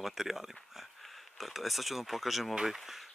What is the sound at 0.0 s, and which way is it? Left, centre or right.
Speech, centre.